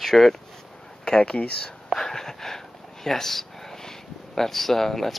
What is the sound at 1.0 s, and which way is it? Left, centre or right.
Speech, left.